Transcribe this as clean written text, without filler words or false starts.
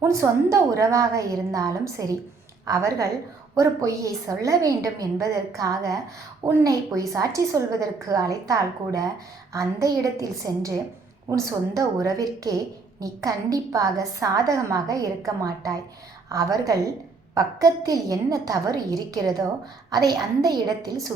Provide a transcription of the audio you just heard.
உன் சொந்த உறவாக இருந்தாலும் சரி, அவர்கள் ஒரு பொய்யை சொல்ல வேண்டும் என்பதற்காக உன்னை பொய் சாட்சி சொல்வதற்கு அழைத்தால் கூட அந்த இடத்தில் சென்று உன் சொந்த உறவிற்கே நீ கண்டிப்பாக சாதகமாக இருக்க மாட்டாய். அவர்கள் பக்கத்தில் என்ன தவறு இருக்கிறதோ அதை அந்த இடத்தில்.